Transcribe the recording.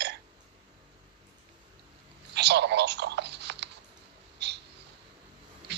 احترم راسك أخي.